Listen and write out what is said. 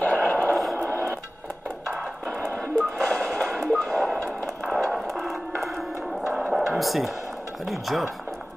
Let me see. How do you jump?